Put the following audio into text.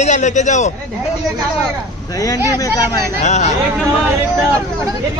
लेके जाओ. दहीहंडी में काम आएगा. हाँ.